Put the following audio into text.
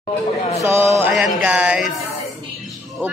So, ayan guys.